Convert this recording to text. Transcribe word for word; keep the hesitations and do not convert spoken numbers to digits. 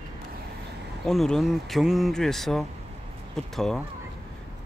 오늘은 경주에서부터.